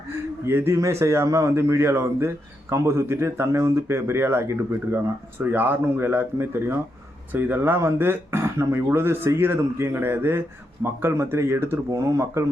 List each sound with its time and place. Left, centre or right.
0.4 s a man's voice: right
11.9 s a man's voice: right